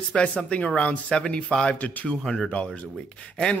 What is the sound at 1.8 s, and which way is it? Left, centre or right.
Speech, left.